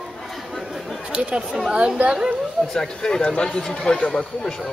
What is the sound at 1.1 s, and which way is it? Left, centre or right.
Speech, right.